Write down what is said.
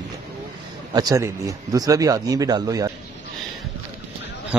अच्छा ले लिए, दूसरा भी हाथ भी डाल लो यार।